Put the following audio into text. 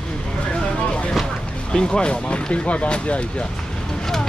冰块有吗？冰块帮他加一下。